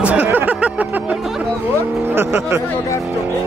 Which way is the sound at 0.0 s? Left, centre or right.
Centre.